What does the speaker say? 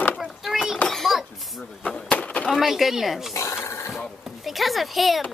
For 3 months. Oh my goodness. Because of him.